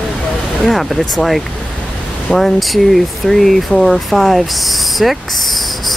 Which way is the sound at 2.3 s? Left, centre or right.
Centre.